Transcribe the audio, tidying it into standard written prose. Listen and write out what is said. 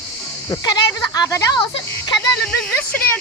Kanalımıza abone olsun. Kanalımızı şuraya.